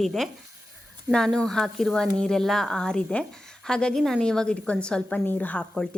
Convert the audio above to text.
ಇದೆ. ನಾನು ಹಾಕಿರುವ ನೀರೆಲ್ಲ ಆರಿದೆ. ಹಾಗಾಗಿ ನಾನು ಇವಾಗ ಇದಕ್ಕೊಂದು ಸ್ವಲ್ಪ ನೀರು ಹಾಕ್ಕೊಳ್ತೀನಿ.